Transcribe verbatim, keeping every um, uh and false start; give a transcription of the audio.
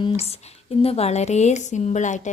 ഇന്ന് വളരെ സിമ്പിളായിട്ട്.